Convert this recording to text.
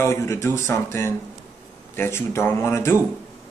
You to do something that you don't want to do.